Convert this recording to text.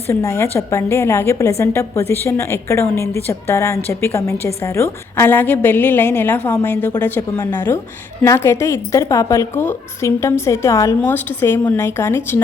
ఉన్నాయా చెప్పండి, అలాగే ప్లెజెంటా పొజిషన్ ఎక్కడ ఉన్నింది చెప్తారా అని చెప్పి కమెంట్ చేశారు. అలాగే బెల్లీ లైన్ ఎలా ఫామ్ అయిందో కూడా చెప్పమన్నారు. నాకైతే ఇద్దరు పాపలకు సిమ్టమ్స్ అయితే ఆల్మోస్ట్ సేమ్ ఉన్నాయి, కానీ చిన్న